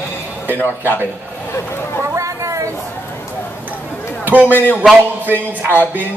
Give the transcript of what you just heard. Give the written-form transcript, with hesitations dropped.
In our cabinet. Too many wrong things are being